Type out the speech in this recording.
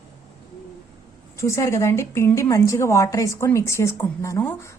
చూసారు కదండి, పిండి మంచిగా వాటర్ వేసుకొని మిక్స్ చేసుకుంటున్నాను.